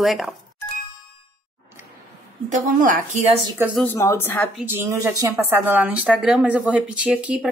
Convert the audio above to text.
Legal. Então, vamos lá, aqui as dicas dos moldes rapidinho. Eu já tinha passado lá no Instagram, mas eu vou repetir aqui para